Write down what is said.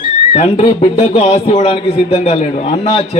తండ్రి బిడ్డకు ఆస్తి ఇవ్వడానికి సిద్ధంగా లేడు. అన్న.